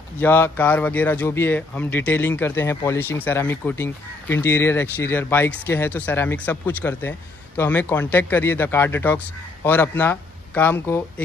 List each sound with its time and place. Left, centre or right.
0.2 s speech: centre